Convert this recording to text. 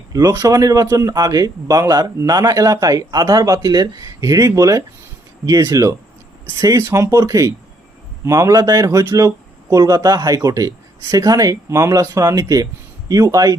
লোকসভা নির্বাচন আগে বাংলার নানা এলাকায় আধার বাতিলের হিড়িক বলে গিয়েছিল। সেই সম্পর্কেই মামলা দায়ের হয়েছিল কলকাতা হাইকোর্টে। সেখানেই মামলা শুনানিতে ইউআইডিএআই।